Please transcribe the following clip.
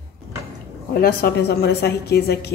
Olha só, meus amores, essa riqueza aqui.